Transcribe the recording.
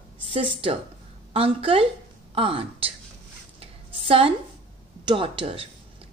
sister, uncle, aunt, son, daughter.